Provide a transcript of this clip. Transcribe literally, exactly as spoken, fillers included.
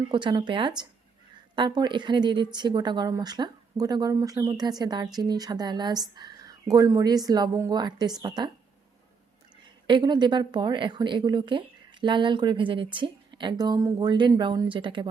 কোচানো পেঁয়াজ। তারপর এখানে দিয়ে দিচ্ছি গোটা গরম মশলা। গোটা গরম মশলার মধ্যে আছে দারচিনি, সাদা এলাচ, গোলমরিচ, লবঙ্গ আর তেজপাতা। এগুলো দেবার পর এখন এগুলোকে লাল লাল করে ভেজে নিচ্ছি, একদম গোল্ডেন ব্রাউন যেটাকে।